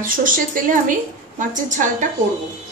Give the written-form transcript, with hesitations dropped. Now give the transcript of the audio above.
সর্ষের তেলে আমি মাছের ঝালটা করব।